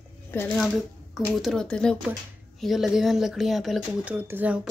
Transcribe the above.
पहले यहाँ पे कबूतर होते थे ऊपर, ये जो लगे हुए हैं लकड़ियाँ, पहले कबूतर होते थे यहाँ ऊपर।